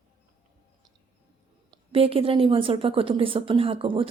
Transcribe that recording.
ಬೇಕಿದ್ರೆ ನೀವು ಒಂದು ಸ್ವಲ್ಪ ಕೊತ್ತಂಬರಿ ಸೊಪ್ಪನ್ನು ಹಾಕೋಬೋದು.